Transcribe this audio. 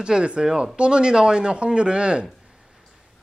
출제됐어요. 또는이 나와 있는 확률은.